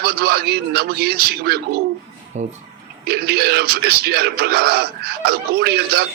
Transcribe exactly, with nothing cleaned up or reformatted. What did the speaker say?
ನ್ಯಾಯಬದ್ಧವಾಗಿ ನಮ್ಗೆ ಏನ್ ಸಿಗ್ಬೇಕು ಹೌದು. N D R F S D R F ಪ್ರಕಾರ ಅದು ಕೊಡಿ ಅಂತ.